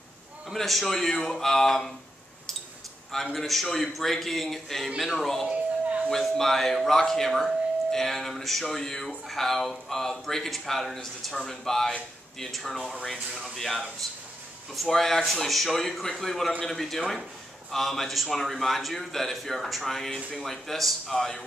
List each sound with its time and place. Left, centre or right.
0.6 s speech: centre
3.3 s a man's voice: centre
5.5 s a sound: right
6.0 s a man's voice: centre